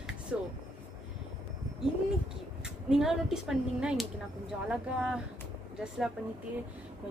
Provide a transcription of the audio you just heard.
So இன்னைக்கு நீங்களாம் notice பண்ணீங்கன்னா, இன்னைக்கு நான் கொஞ்சம் அழகாக ட்ரெஸ்லாம் பண்ணிட்டு.